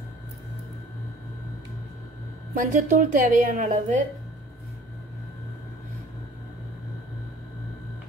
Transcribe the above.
மஞ்சத்தூள் தேவையான அளவு.